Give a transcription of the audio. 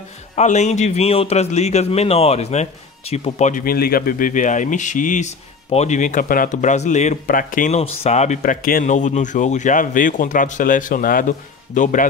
Além de vir outras ligas menores, né? Tipo, pode vir Liga BBVA MX, pode vir Campeonato Brasileiro. Para quem não sabe, para quem é novo no jogo, já veio o contrato selecionado do